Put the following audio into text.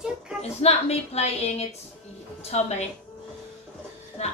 It's not me playing, it's Tommy. Not